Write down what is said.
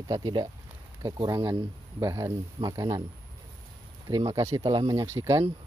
Kita tidak kekurangan bahan makanan. Terima kasih telah menyaksikan.